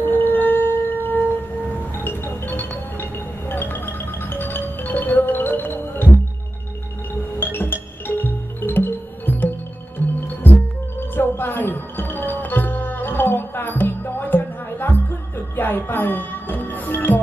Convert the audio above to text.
เจ้าใบ มองตามหญิงน้อยจนหายลับขึ้นตึกใหญ่ไป